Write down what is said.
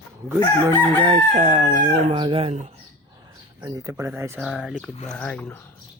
Good morning guys, ngayong umaga, no. Andito pala tayo sa likod bahay, no.